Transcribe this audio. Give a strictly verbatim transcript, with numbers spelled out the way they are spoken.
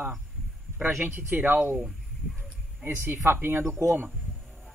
Pra gente tirar o, esse Fapinha do coma.